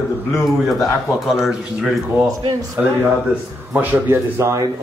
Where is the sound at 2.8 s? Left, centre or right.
Right.